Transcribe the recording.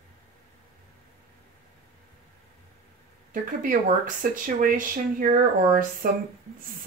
There could be a work situation here or some